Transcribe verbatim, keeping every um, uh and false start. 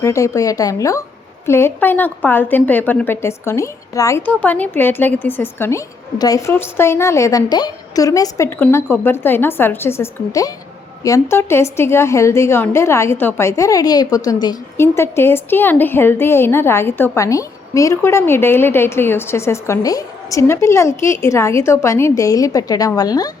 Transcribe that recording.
Separate అయిపోయే టైంలో plate పైన ఒక పాలిథిన్ పేపర్ని పెట్టేసుకొని రాగితోపని ప్లేట్లోకి తీసేసుకొని డ్రై ఫ్రూట్స్తో అయినా లేదంటే తురిమేసి పెట్టుకున్న కొబ్బరితో అయినా సర్వ్ చేసేసుకుంటే ఎంతో టేస్టీగా హెల్తీగా ఉండే రాగి తోప అయితే రెడీ అయిపోతుంది. ఇంత tasty and healthy అయిన రాగి తోపని మీరు కూడా మీ డైలీ డైట్లో యూస్ చేసేసుకోండి. చిన్నపిల్లలకి ఈ రాగి తోపని డైలీ పెట్టడం వలన.